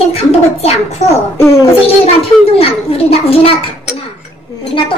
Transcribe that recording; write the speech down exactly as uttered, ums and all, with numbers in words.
간보고 않고 음. 그래서 일반 평등한 우리나 우리나 같구나, 우리나.